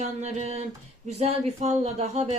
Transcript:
Canlarım, güzel bir falla daha.